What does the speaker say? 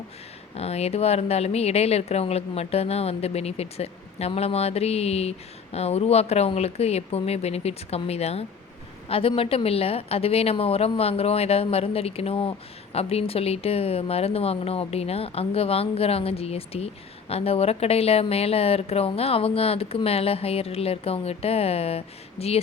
எதுவாக இருந்தாலுமே இடையில இருக்கிறவங்களுக்கு மட்டும்தான் வந்து பெனிஃபிட்ஸு. நம்மளை மாதிரி உருவாக்குறவங்களுக்கு எப்போவுமே பெனிஃபிட்ஸ் கம்மி தான். அது மட்டும் இல்லை, அதுவே நம்ம உரம் வாங்குகிறோம், ஏதாவது மருந்தடிக்கணும் அப்படின்னு சொல்லிட்டு மருந்து வாங்கினோம் அப்படின்னா அங்கே வாங்குறாங்க ஜிஎஸ்டி. அந்த உரக்கடையில் மேலே இருக்கிறவங்க அவங்க அதுக்கு மேலே ஹையரில் இருக்கவங்ககிட்ட.